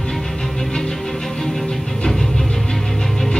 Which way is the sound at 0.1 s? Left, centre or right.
Centre.